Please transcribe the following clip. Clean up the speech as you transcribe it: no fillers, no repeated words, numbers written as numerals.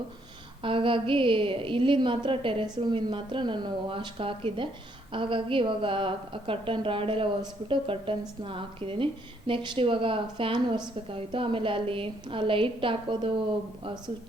ಹಾಗಾಗಿ ಇಲ್ಲಿಂದ ಮಾತ್ರ, ಟೆರೆಸ್ ರೂಮಿಂದ ಮಾತ್ರ ನಾನು ವಾಶ್ಗೆ ಹಾಕಿದ್ದೆ. ಹಾಗಾಗಿ ಇವಾಗ ಕರ್ಟನ್ ರಾಡೆಲ್ಲ ಒರೆಸ್ಬಿಟ್ಟು ಕರ್ಟನ್ಸ್ನ ಹಾಕಿದ್ದೀನಿ. ನೆಕ್ಸ್ಟ್ ಇವಾಗ ಫ್ಯಾನ್ ಒರೆಸ್ಬೇಕಾಗಿತ್ತು. ಆಮೇಲೆ ಅಲ್ಲಿ ಆ ಲೈಟ್ ಹಾಕೋದು ಸ್ವಿಚ್.